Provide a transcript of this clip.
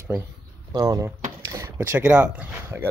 Spring. Oh no. But check it out. I got